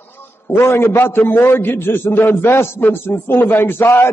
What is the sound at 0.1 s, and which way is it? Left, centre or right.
A man's voice, left.